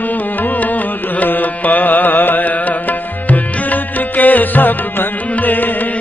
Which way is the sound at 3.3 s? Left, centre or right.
Left.